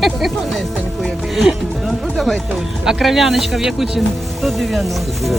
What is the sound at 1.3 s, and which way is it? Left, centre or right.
Speech, centre.